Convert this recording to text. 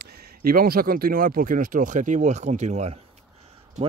Y vamos a continuar porque nuestro objetivo es continuar.